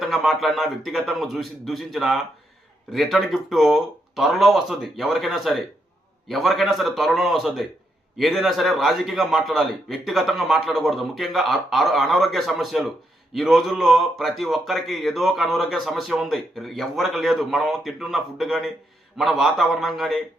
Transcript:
మాట్లాడినా, వ్యక్తిగతంగా దూషించిన return gift త్వరలో వస్తుంది. ఎవరికైనా సరే త్వరలోనే వస్తుంది. ఏదైనా సరే రాజకీయంగా మాట్లాడాలి, వ్యక్తిగతంగా మాట్లాడకూడదు. ముఖ్యంగా అనారోగ్య సమస్యలు ఈ రోజుల్లో ప్రతి ఒక్కరికి ఏదో ఒక అనారోగ్య సమస్య ఉంది, ఎవరికి లేదు. మనం తింటున్న ఫుడ్ కానీ, మన వాతావరణం కానీ.